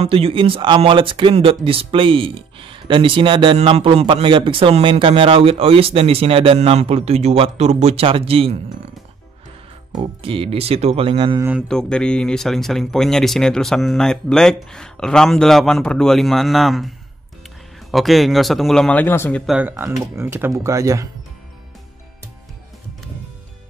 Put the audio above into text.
7 inch AMOLED screen dot display. Dan di sini ada 64 megapiksel main kamera with OIS dan di sini ada 67 watt turbo charging. Oke, di situ palingan untuk dari ini saling-saling poinnya. Di sini tulisan Night Black, RAM 8/256. Oke, nggak usah tunggu lama lagi, langsung kita unbox, kita buka aja.